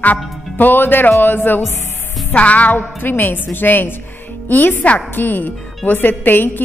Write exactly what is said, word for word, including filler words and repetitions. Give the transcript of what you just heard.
A poderosa, o salto imenso, gente. Isso aqui você tem que